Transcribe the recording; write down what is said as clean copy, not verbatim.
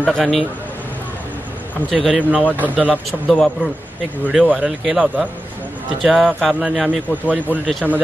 कंटकांनी आमचे गरीब नवाजबद्दल अपशब्द वापरून एक व्हिडिओ व्हायरल केला होता. त्याच्या कारणाने आम्ही कोतवाली पोलीस स्टेशनमध्ये.